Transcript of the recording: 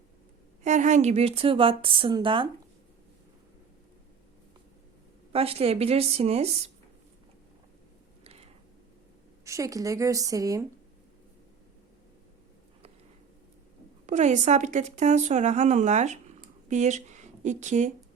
Herhangi bir tığ battısından başlayabilirsiniz. Şu şekilde göstereyim. Burayı sabitledikten sonra hanımlar 1, 2,